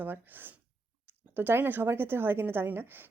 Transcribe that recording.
সবার। তো জানি না সবার ক্ষেত্রে হয় কিনা জানি না।